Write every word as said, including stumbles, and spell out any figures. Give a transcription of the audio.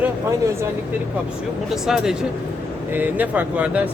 Aynı özellikleri kapsıyor. Burada sadece e, ne fark var derseniz.